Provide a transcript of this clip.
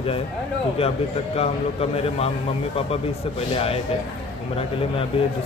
जाए, क्योंकि अभी तक का हम लोग का मेरे मम्मी पापा भी इससे पहले आए थे उम्रा के लिए। मैं अभी।